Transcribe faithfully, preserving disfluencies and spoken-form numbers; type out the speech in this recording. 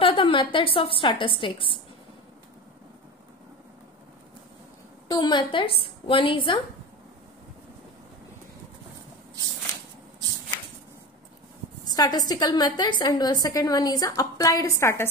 What are the methods of statistics? Two methods. One is a statistical methods and the second one is a applied statistics.